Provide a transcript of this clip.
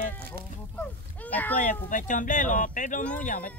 Tôi cũng phải chọn đây là bé đâu muốn giờ.